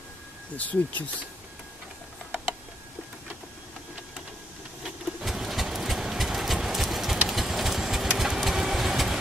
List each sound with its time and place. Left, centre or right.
0.6 s speech: left
4.8 s a sound: centre
7.2 s engine: centre
8.4 s vehicle: centre